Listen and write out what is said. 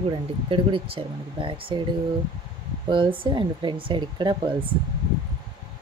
కూడా అండి, ఇక్కడ కూడా ఇచ్చారు మనకి back side pearls and front side ఇక్కడ పర్ల్స్.